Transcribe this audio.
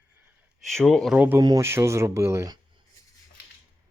Що робимо, що зробили?